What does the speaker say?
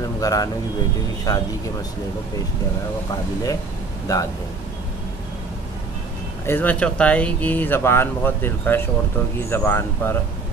घरानों की बेटियों की शादी के मसले को पेश किया गया, वो काबिल दाद है। इस्मत चुग़ताई की ज़बान बहुत दिलकश, औरतों की ज़बान पर।